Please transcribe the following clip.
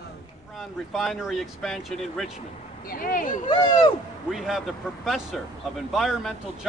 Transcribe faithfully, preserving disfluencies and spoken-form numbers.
Chevron refinery expansion in Richmond. Yay! We have the professor of environmental